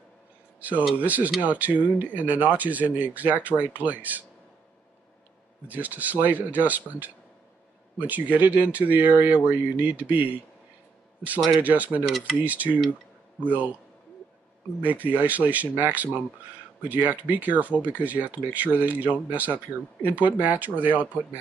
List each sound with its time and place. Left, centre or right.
0.6 s speech: right
5.7 s speech: right
11.6 s speech: centre
14.8 s speech: right